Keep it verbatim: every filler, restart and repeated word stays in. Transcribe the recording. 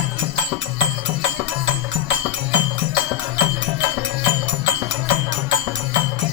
(no speech)